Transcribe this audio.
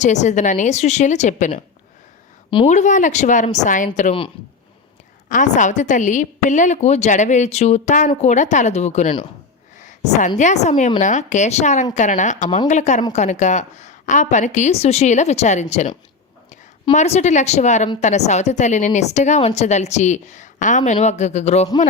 చేసేదనని సుశీల చెప్పెను. మూడవ లక్షవారం సాయంత్రం ఆ సవతి తల్లి పిల్లలకు జడవేయచు తాను కూడా తల దువ్వుకునను. సంధ్యా సమయమున కేశాలంకరణ అమంగళకర్మ కనుక ఆ పనికి సుశీల విచారించెను. మరుసటి లక్షవారం తన సవతి తల్లిని నిష్ఠగా ఉంచదలిచి ఆమెను ఒక గృహమున